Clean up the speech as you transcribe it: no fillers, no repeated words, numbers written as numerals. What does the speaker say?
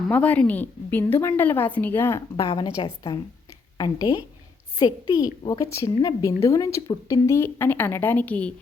అమ్మవారిని బిందుమండల వాసినిగా భావన చేస్తాం. అంటే శక్తి ఒక చిన్న బిందువు నుంచి పుట్టింది అని అనడానికి.